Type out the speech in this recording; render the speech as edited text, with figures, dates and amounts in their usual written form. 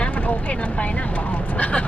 น้ำมันโอเพนลำไปน้ำบ่ออก